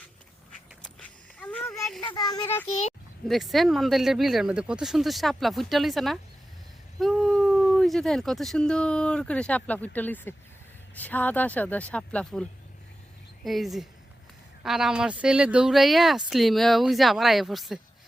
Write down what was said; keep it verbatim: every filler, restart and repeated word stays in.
দেখছেন মান্দাইলের বিলের মধ্যে কত সুন্দর শাপলা ফুটটা লইছে না? ওই যে দেখেন কত সুন্দর করে শাপলা ফুটটা লইছে, সাদা সাদা শাপলা ফুল। এই যে, আর আমার ছেলে দৌড়াইয়া স্লিম ওই যে আবার আয়া পড়ছে।